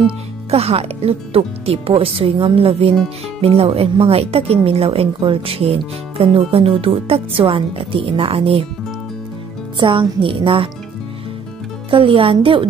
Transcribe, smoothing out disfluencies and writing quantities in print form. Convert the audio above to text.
Ka hah lutuk tih pawh sawi ngam lovin min lo en hmangaih takin min lo enkawl thin. Ka nu, ka nu duh tak chuan a tihna a ni. Chang hnihna. Ka lian deuh.